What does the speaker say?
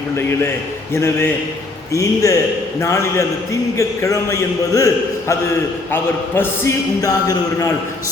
பிள்ளைகளே, எனவே இந்த நாளிலே அந்த திங்கட்கிழமை என்பது அது அவர் பசி உண்டாகிற ஒரு நாள்.